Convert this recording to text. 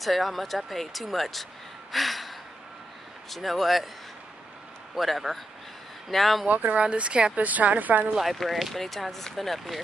Tell you how much I paid. Too much. But you know what? Whatever. Now I'm walking around this campus trying to find the library as many times as I've been up here.